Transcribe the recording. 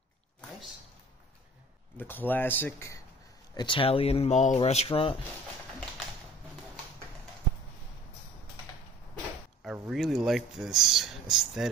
Nice. The classic Italian mall restaurant. I really like this aesthetic.